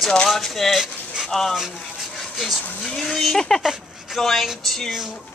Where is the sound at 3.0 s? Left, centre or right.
Centre.